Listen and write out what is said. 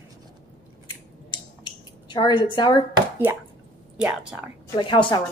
Char, is it sour? Yeah. Yeah, it's sour. Like how sour?